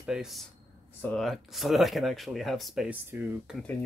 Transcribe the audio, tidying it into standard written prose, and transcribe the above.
Space so that I can actually have space to continue.